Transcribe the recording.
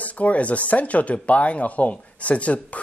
Score is essential to buying a home since it